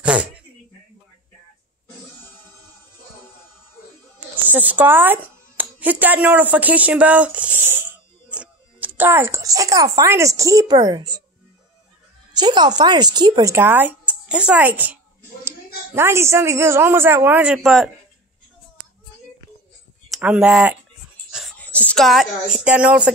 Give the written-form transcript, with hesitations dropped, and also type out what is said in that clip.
Subscribe, hit that notification bell. Guys, go check out Finders Keepers. Check out Finders Keepers, guys. It's like 90 something views, almost at 100, but I'm back. Subscribe, hit that notification.